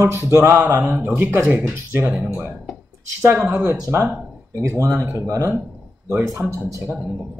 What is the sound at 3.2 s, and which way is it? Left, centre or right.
Speech, right.